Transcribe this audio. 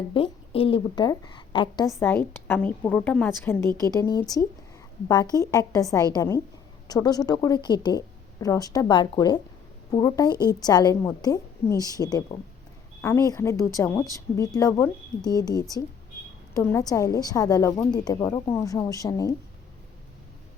এই লেবুটার একটা সাইড আমি পুরোটা মাঝখান দিয়ে কেটে নিয়েছি, বাকি একটা সাইড আমি ছোট ছোট করে কেটে রসটা বার করে পুরোটাই এই চালের মধ্যে মিশিয়ে দেব। আমি এখানে 2 চামচ বিট লবণ দিয়ে দিয়েছি, তোমরা চাইলে সাদা লবণ দিতে পারো, কোনো সমস্যা নেই।